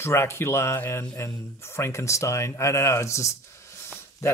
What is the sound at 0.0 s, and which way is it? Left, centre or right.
Speech, left.